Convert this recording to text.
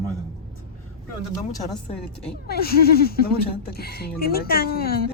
되는 것 같아. 우리 완전 너무 잘 왔어요, 그치? 너무 잘했다, 그치? 그니까.